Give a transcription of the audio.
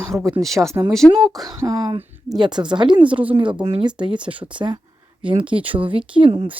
Робить нещасними жінок. Я це взагалі не зрозуміла, бо мені здається, що це жінки і чоловіки, ну,